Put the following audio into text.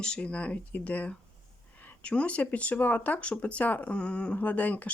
Навіть іде. Чомусь я підшивала так, щоб оця гладенька.